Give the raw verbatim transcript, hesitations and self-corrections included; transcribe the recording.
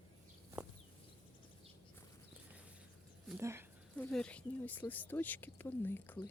Да, верхні ось листочки поникли.